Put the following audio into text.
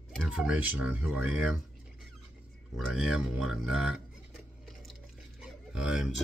Information on who I am, what I am, and what I'm not. I'm